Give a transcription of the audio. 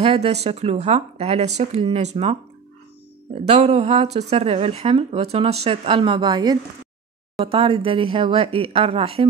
هذا شكلها على شكل نجمة. دورها تسرع الحمل وتنشط المبايض وطاردة لهواء الرحم.